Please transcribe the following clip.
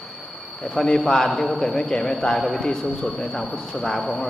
แต่พระนิพพานที่ว่าเกิดไม่แก่ไม่ตายก็เป็นที่สูงสุดในทางพุทธศาสนาของ